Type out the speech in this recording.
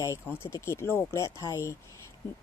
ๆของเศรษฐกิจโลกและไทย